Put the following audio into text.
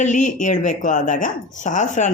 ಅಲ್ಲಿ ಹೇಳಬೇಕು ಆದಾಗ ಸಹಸ್ರ.